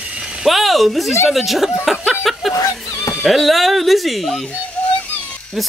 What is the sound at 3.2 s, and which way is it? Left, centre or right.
Speech, centre.